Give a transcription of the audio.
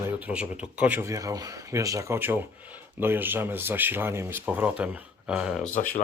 Jutro, żeby tu kocioł wjechał, wjeżdża kocioł, dojeżdżamy z zasilaniem i z powrotem. Z zasilaniem.